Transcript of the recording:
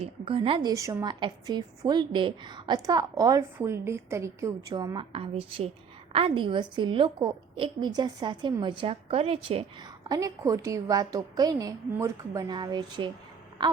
ઘણા દેશોમાં April fool day અથવા all fool day તરીકે ઉજવવામાં આવે છે. આ દિવસે લોકો એકબીજા સાથે મજાક કરે છે અને ખોટી વાતો કહીને મૂર્ખ બનાવે છે. આ.